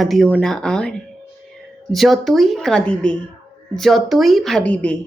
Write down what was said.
কাঁদিও না আর, যতই কাঁদিবে যতই ভাবিবে।